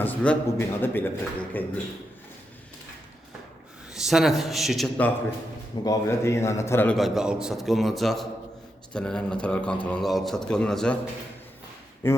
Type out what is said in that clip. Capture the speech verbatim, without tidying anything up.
Mənzillər bu binada belə predelka edilir. Sənəd şirkət daxili müqavilədir. Yenə notarial qaydada alqı-satqı olunacaq. İstənilən notarial kontrolunda alqı-satqı olunacaq.